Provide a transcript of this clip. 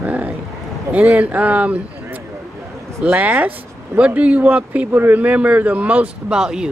Right. And then, last, what do you want people to remember the most about you?